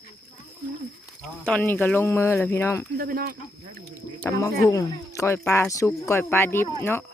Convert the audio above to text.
ตอนนี้ก็ลงมือแล้วพี่น้อง เด้อพี่น้อง ตำมะคุงก้อยปลาสุกก้อยปลาดิบเนาะ